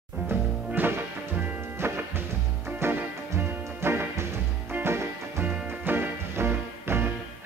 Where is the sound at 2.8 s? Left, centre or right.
Right.